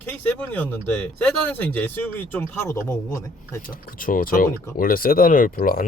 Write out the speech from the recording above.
K7이었는데 세단에서 이제 SUV 좀 파로 넘어온 거네, 살짝. 그쵸. 제가 타보니까. 원래 세단을 별로 안